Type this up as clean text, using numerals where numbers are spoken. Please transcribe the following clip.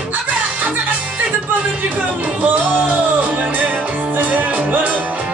I better take the bullet you come home in Amsterdam.